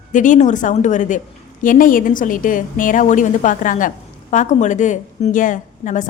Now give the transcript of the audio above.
திடீர்னு ஒரு சவுண்டு வருது. என்ன ஏதுன்னு சொல்லிட்டு நேராக ஓடி வந்து பார்க்குறாங்க. பார்க்கும் பொழுது இங்கே நம்ம.